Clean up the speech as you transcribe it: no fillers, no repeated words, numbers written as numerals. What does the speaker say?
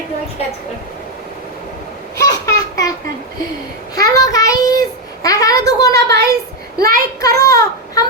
Hello guys, 11 দুগুণা 22, like করো। हम।